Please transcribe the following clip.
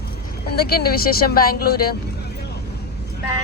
എന്തൊക്കെയുണ്ട് വിശേഷം ബാംഗ്ലൂര്?